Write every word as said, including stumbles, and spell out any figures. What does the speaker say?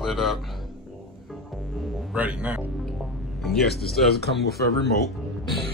Lit up. Ready now. And yes, this does come with a remote.